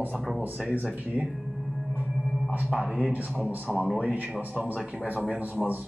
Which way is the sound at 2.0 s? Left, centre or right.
Right.